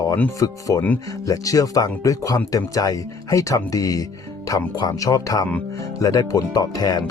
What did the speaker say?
อนฝึกฝนและเชื่อฟังด้วยความเต็มใจให้ทำดีทำความชอบธรรม และได้ผลตอบแทน